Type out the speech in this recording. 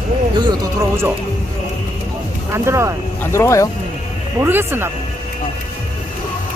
여기로 또 돌아오죠? 안 들어와요. 안 돌아와요? 모르겠어, 나도.